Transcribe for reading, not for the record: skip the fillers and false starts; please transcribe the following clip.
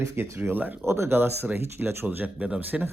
Getiriyorlar. O da Galatasaray'a hiç ilaç olacak bir adam. Senin